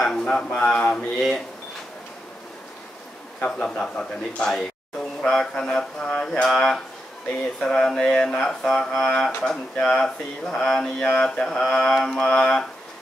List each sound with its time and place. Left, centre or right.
0.0 s speech: centre
3.3 s a man's voice: centre